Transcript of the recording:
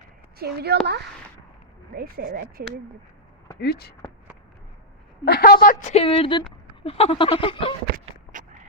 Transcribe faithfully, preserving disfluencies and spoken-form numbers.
Çeviriyorlar. Neyse, ben çevirdim. Üç. Bak, çevirdin.